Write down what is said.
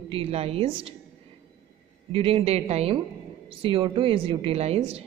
Utilized during daytime, CO2 is utilized.